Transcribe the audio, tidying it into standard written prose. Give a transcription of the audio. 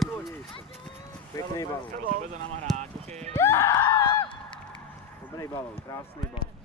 Pěkný balon. Za náma hráč, OK. Dobrý balon, krásný balon.